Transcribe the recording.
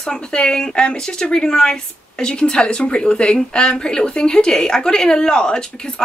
Something. It's just a really nice, as you can tell, it's from PrettyLittleThing. Pretty Little Thing hoodie. I got it in a large because